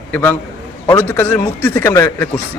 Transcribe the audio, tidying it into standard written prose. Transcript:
এবং অনৈতিক কাজের মুক্তি থেকে আমরা এটা করছি।